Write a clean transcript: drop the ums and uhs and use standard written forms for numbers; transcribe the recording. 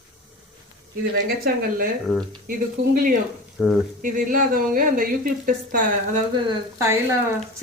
இது வெங்கச்சாங்கல், இது குங்குளியம். இது இல்லாதவங்க அந்த யூக்கலிப்டஸ் அதாவது தைலம்.